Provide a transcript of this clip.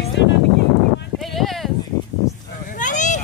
It is. Ready?